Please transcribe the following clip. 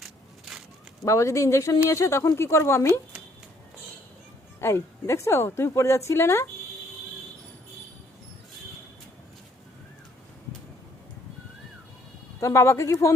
বাবা যদি ইঞ্জেকশন নিয়ে এসে তখন কি করব আমি? এই দেখছো, তুমি পড়ে যাচ্ছিলে না? তোমার বাবাকে কি ফোন?